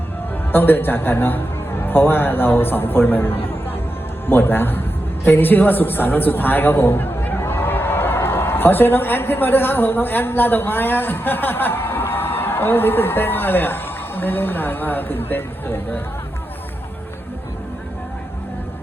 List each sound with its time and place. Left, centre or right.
0.5 s a man's voice: left